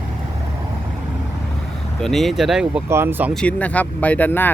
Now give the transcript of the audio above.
ตัวนี้จะได้อุปกรณ์ 2 ชิ้นนะครับ ใบดันหน้า